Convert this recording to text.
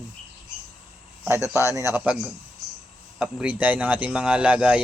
Kahit paano nakapag-upgrade tayo ng ating mga lagayan.